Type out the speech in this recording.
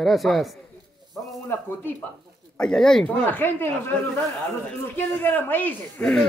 Gracias. Vamos a una cutipa. Ay, ay, ay. Toda la gente nos quiere ver a maíces.